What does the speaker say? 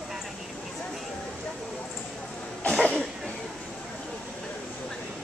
Pat, I need a piece of cake.